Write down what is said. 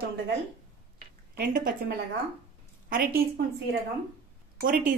துண்டுகள், 2 பச்சை மிளகாய், அரை டீஸ்பூன் சீரகம், 1 டீ.